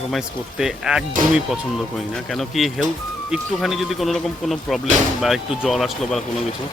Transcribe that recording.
Compromise করতে একদমই পছন্দ করি না, কেন কি হেলথ একটুখানি যদি কোনো রকম কোনো প্রবলেম বা একটু জ্বর আসলো বা কোনো কিছু।